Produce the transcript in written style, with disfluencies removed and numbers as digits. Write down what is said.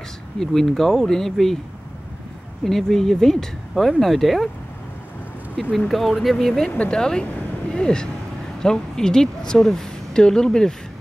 You'd win gold in every event. I have no doubt. You'd win gold in every event, my darling. Yes. So you did sort of do a little bit of.